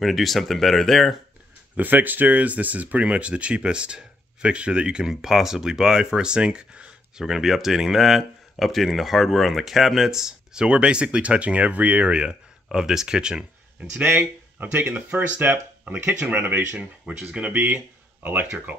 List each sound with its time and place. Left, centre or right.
0.0 s speech: centre
1.8 s speech: right
12.7 s speech: centre
14.0 s speech: right
16.7 s speech: centre
17.5 s speech: right